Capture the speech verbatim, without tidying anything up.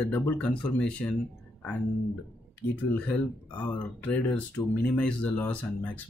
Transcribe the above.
The double confirmation, and it will help our traders to minimize the loss and maximize.